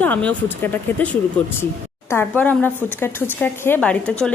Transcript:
আমিও ফুচকাটা খেতে শুরু করছি। তারপর আমরা ফুচকা টুচকা খেয়ে বাড়িতে চলে।